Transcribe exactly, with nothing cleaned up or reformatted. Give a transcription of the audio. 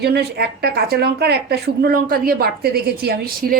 জন্য একটা কাঁচা লঙ্কার একটা শুকনো লঙ্কা দিয়ে বাটতে দেখেছি আমি শিলে।